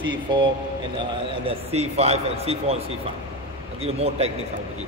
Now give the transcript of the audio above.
C4 and C5 and C4 and C5. I'll give you more techniques I'll give.